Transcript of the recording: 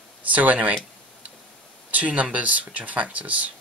So anyway, two numbers which are factors.